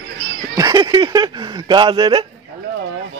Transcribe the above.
कहाँ से रे?